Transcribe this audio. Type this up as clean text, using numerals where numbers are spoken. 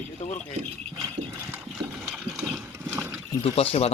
দুপাশে বাঁধানো।